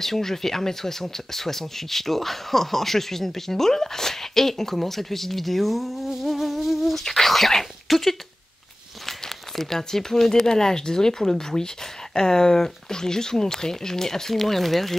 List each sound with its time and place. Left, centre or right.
0.0 s speech: centre
6.2 s insect: centre
7.0 s speech: centre
9.6 s speech: centre